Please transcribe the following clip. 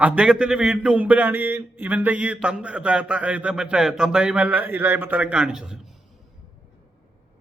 അദ്ദേഹത്തിന്റെ വീടിന്റെ മുമ്പിലാണ് ഈ ഇവന്റെ ഈ മറ്റേ തന്തയില്ലായ്മ തരം കാണിച്ചത്.